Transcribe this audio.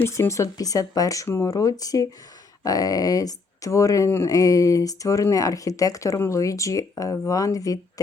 1751 році створений архітектором Луїджі Ван.